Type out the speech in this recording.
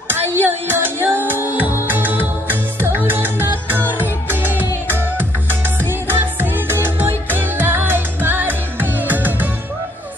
Ayo, yo, yo, sorom na koribi. Sidha sidhi moi ke line maribi.